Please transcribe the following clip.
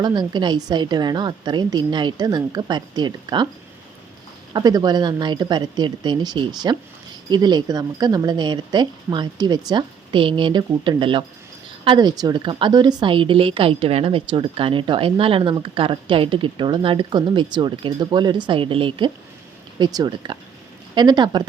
നിങ്ങൾക്ക് നൈസായിട്ട് വേണോ അത്രയും തിന്നായിട്ട് നിങ്ങൾക്ക് പരത്തിയെടുക്കാം. അപ്പോൾ ഇതുപോലെ നന്നായിട്ട് പരത്തിയെടുത്തതിന് ശേഷം ഇതിലേക്ക് നമുക്ക് നമ്മൾ നേരത്തെ മാറ്റി വെച്ച തേങ്ങേന്റെ കൂട്ടുണ്ടല്ലോ, അത് വെച്ച് കൊടുക്കാം. അതൊരു സൈഡിലേക്കായിട്ട് വേണം വെച്ച് കൊടുക്കാൻ കേട്ടോ, എന്നാലാണ് നമുക്ക് കറക്റ്റായിട്ട് കിട്ടുള്ളൂ. നടുക്കൊന്നും വെച്ച് കൊടുക്കരുത്, ഇതുപോലെ ഒരു സൈഡിലേക്ക് വെച്ച് കൊടുക്കാം. എന്നിട്ട് അപ്പുറത്തെ